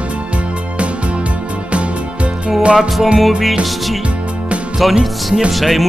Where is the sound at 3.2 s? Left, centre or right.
Centre.